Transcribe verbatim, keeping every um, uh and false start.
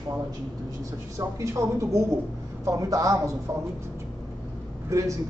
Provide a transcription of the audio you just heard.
Fala de inteligência artificial, porque a gente fala muito Google, fala muito da Amazon, fala muito de grandes empresas.